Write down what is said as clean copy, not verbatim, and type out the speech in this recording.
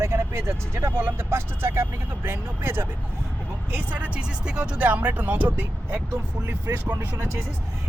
এখানে পেয়ে যাচ্ছি। যেটা বললাম যে পাঁচটা চাকা আপনি কিন্তু ব্র্যান্ড নিউ পেয়ে যাবেন। এবং এই সাইডের চেসিস থেকেও যদি আমরা একটু নজর দিই, একদম ফুললি ফ্রেশ কন্ডিশনের চেসিস।